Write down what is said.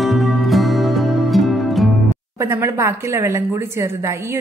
അപ്പം നമ്മൾ ബാക്കിയുള്ള വെള്ളം കൂടി ചേർത്തതാ ഈ.